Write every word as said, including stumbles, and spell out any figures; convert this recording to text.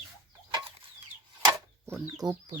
ป่นกบป่น